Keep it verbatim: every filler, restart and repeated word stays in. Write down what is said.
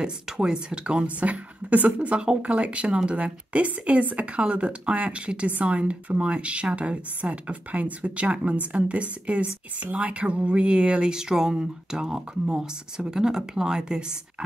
Its toys had gone, so there's a, there's a whole collection under there. This is a colour that I actually designed for my shadow set of paints with Jackman's, and this is, it's like a really strong dark moss. So we're going to apply this.